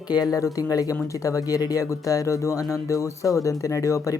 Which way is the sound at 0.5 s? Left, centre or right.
Left.